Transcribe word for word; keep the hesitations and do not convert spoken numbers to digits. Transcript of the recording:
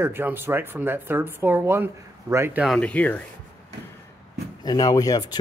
Jumps right from that third floor one right down to here. And now we have two.